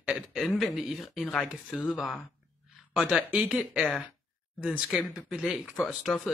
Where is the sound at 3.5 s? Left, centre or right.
Centre.